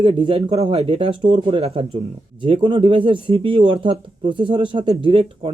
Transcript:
Design করা হয় data store করে রাখার জন্য। যে কোনো ডিভাইসের সিপিইউ অর্থাৎ প্রসেসরের সাথে ডিরেক্ট।